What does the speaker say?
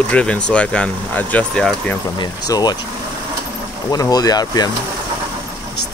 Driven, so I can adjust the RPM from here. So watch. I'm going to hold the RPM.